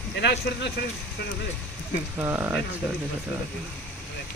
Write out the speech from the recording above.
हाँ, छोटे छोटे।